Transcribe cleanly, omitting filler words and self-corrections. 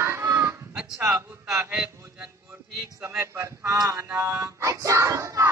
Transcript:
अच्छा होता है भोजन को ठीक समय पर खाना। अच्छा।